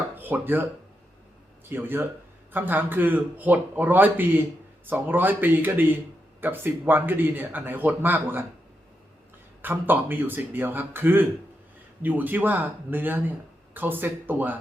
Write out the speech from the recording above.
หดเยอะ เหี่ยวเยอะคำถามคือหด100 ปี200 ปีก็ดีกับ10 วันก็ดีเนี่ยอันไหนหดมากกว่ากัน คำตอบมีอยู่สิ่งเดียวครับ คือ อยู่ที่ว่าเนื้อเนี่ยเขาเซ็ตตัว